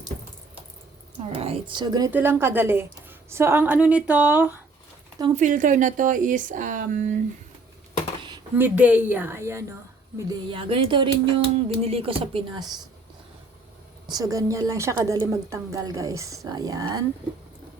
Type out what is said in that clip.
Alright. So, ganito lang kadali. So, ang ano nito, itong filter na to is Midea. Ayan o. Oh, Midea. Ganito rin yung binili ko sa Pinas. So, ganyan lang siya kadali magtanggal, guys. So, ayan.